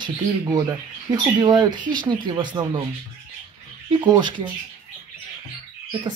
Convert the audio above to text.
4 года. Их убивают хищники в основном и кошки. Это